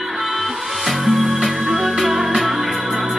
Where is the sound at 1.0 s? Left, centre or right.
Centre.